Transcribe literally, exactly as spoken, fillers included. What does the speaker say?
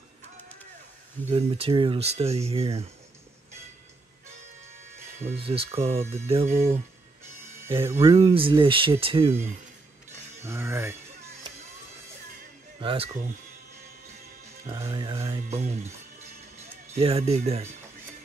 Good material to study here. What is this called? The Devil at Rennes-le-Château. All right. That's cool. I, I, boom. Yeah, I dig that.